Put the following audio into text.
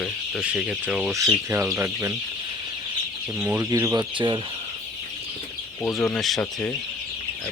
তো সেক্ষেত্রে অবশ্যই খেয়াল রাখবেন যে মুরগির বাচ্চার ওজনের সাথে।